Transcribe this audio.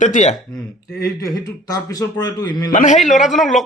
তেতিয়া? সেইটো তাৰ পিছৰ পৰাইতো ইমেইল। মানে সেই ল'ৰাজনক লগ।